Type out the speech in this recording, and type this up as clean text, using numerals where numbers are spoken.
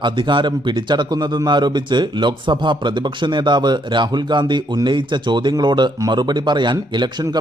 അധികാരം പിടിച്ചടക്കുന്നതെന്നാരോപിച്ച് ലോക്സഭാ പ്രതിപക്ഷ നേതാവ് രാഹുൽ ഗാന്ധി ഉന്നയിച്ച ചോദ്യങ്ങളോട് മറുപടി പറയാൻ ഇലക്ഷൻ.